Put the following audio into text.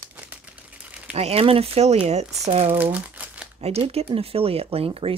I am an affiliate, so I did get an affiliate link.